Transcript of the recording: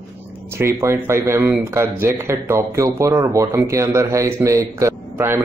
3.5 mm का Jack है top के ऊपर और बॉटम के अंदर है इसमें एक प्राइमरी।